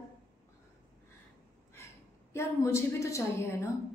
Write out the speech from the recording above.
यार मुझे भी तो चाहिए है ना।